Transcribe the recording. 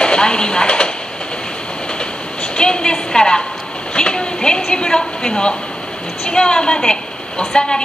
参ります。危険ですから、黄色い点字ブロックの内側までお下がり。